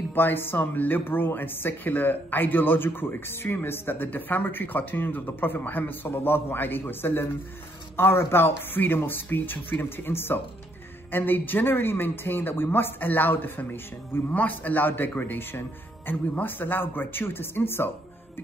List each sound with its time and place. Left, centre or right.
0.1 s speech: left
14.3 s speech: left